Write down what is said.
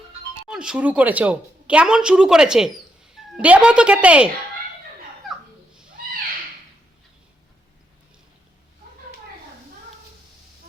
কেমন শুরু করেছে ও, কেমন শুরু করেছে, দেবো তো খেতে।